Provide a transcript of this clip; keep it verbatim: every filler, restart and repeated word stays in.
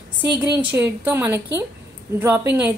Sea green షేడ్తో మనకి dropping అయితే.